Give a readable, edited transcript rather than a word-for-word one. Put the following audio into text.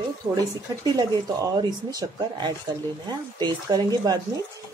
थोड़ी सी खट्टी लगे तो और इसमें शक्कर ऐड कर लेना है। टेस्ट करेंगे बाद में।